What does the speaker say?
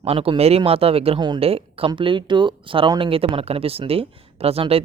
మనకు మేరీమాత విగ్రహం ఉండే కంప్లీట్ సరౌండింగ్ అయితే మనకు కనిపిస్తుంది. ప్రజెంట్ అయితే.